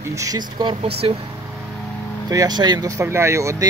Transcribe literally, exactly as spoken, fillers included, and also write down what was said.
І шість корпусів. То я ще їм доставляю один.